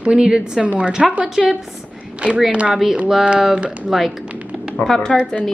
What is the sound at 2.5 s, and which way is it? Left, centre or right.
A woman's voice, right.